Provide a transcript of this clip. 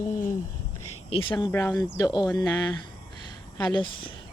Yung isang brown doon na halos.